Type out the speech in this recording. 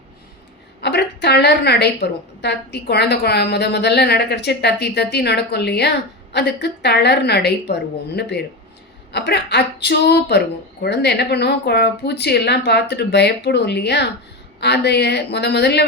அப்புறம் தளர் நடை பருவம். தத்தி குழந்தை முதல்ல நடக்கிறச்சே தத்தி தத்தி நடக்கும் இல்லையா, அதுக்கு தளர் நடை பருவம்னு பேர். அப்புறம் அச்சோ பருவம். குழந்தை என்ன பண்ணுவோம், பூச்சியெல்லாம் பார்த்துட்டு பயப்படும் இல்லையா, அதை முதல்ல.